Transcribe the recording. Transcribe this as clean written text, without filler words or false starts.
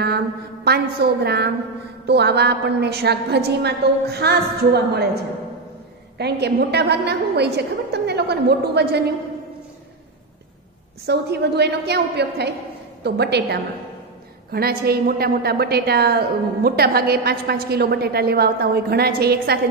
500 ગ્રામ. તો આવા આપણને શાકભાજીમાં તો ખાસ જોવા મળે છે, કારણ કે મોટા ભાગના શું હોય છે ખબર તમને લોકોને? મોટું વજનિયું સૌથી વધુ એનો ક્યાં ઉપયોગ થાય? તો બટેટામાં. ઘણા છે એ મોટા મોટા બટેટા, મોટા ભાગે 5-5 કિલો બટેટા લેવા આવતા હોય. ઘણા છે એક સાથે.